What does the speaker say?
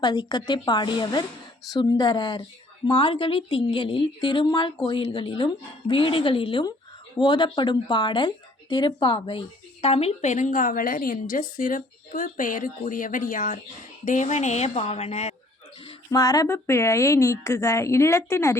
பதிகத்தைப் பாடியவர் சுந்தரர். மார்கழித் திங்களில் திருமால் கோயில்களிலும் வீடுகளிலும் ஓதப்படும் பாடல் திருப்பாவை. தமிழ்ப் பெருங்காவலர் என்ற சிறப்புப் பெயருக்குரியவர் யார்? தேவநேயப் பாவாணர். மரபுப் பிழையை நீக்குக. இல்லத்தின்.